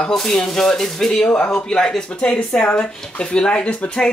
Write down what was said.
I hope you enjoyed this video. I hope you like this potato salad. If you like this potato